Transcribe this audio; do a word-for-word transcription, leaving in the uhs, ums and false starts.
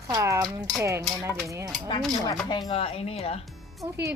คามันแพงแล้วนะเดี๋ยวนี้ ต่างจังหวัดแพงกว่าไอ้นี่เหรอ บางที